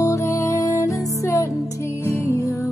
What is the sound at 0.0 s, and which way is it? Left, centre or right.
Music, left.